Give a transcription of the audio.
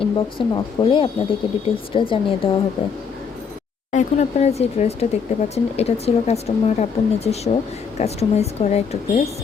ইনবক্সে নক করলে আপনাদেরকে ডিটেলসটা জানিয়ে দেওয়া হবে। এখন আপনারা যে ড্রেসটা দেখতে পাচ্ছেন, এটা ছিল কাস্টমার আপুর নিজস্ব কাস্টমাইজ করা একটা ড্রেস।